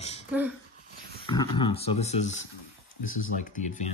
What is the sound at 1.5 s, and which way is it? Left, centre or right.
Speech, centre.